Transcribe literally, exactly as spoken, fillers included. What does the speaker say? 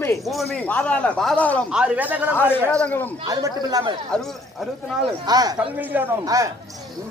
பூமி, பாதாளம், பாதாளம், ஆறு வேதங்களும், ஆறு வேதங்களும், அது மட்டும் இல்லாமல் அறுபத்தி நாலு கல்வி வேதம்.